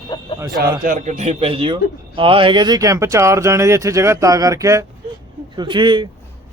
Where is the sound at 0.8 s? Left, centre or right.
Right.